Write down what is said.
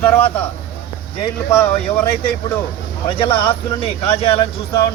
తర్వాత జైలు ఎవరైతే ఇప్పుడు ప్రజల ఆస్తులని కాజేయాలని చూస్తా.